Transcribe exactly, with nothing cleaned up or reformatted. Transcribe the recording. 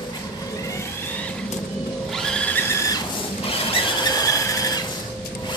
(no speech)